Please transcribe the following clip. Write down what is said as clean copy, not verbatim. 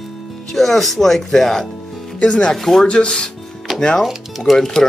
Just like that. Isn't that gorgeous? Now, we'll go ahead and put our